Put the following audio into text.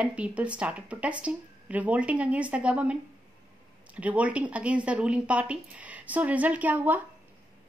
People started protesting, revolting against the government, revolting against the ruling party. So result क्या हुआ?